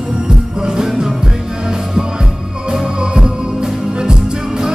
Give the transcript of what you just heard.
'Cause when the fingers point, oh, it's too